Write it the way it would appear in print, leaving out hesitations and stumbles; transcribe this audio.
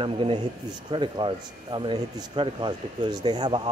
I'm going to hit these credit cards. I'm going to hit these credit cards because they have an